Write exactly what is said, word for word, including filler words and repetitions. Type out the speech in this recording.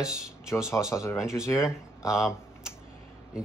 Joe's Hot Sauce Adventures here. Um, in